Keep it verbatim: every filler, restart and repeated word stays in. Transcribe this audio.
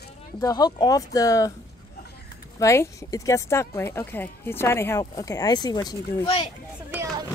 The hook off the, right? It gets stuck, right? Okay. He's trying to help. Okay, I see what he's doing. Wait, Sophia.